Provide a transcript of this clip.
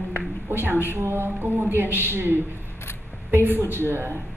我想说，公共电视背负着。